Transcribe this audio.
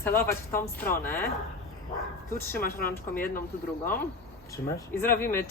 Celować w tą stronę. Tu trzymasz rączką jedną, tu drugą. Trzymasz? I zrobimy.